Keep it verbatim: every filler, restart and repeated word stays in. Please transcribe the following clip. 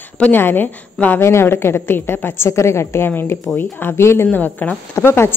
അപ്പോൾ ഞാൻ വാവേനെ അവിടെ കിടത്തിയിട്ട് പച്ചക്കറി കട്ട് ചെയ്യാൻ വേണ്ടി പോയി. അവിയലിന്ന് വെക്കണം. അപ്പോൾ പച്ച